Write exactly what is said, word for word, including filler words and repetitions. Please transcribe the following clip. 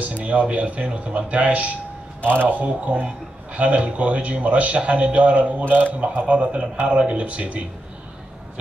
النيابي ألفين وثمانية عشر. أنا أخوكم حمد الكوهجي، مرشح عن الدائرة الأولى في محافظة المحرق البسيتين.